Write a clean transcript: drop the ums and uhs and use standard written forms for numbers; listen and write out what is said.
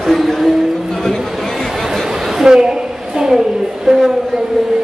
Cree en la libertad.